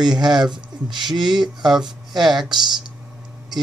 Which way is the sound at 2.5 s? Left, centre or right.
Right.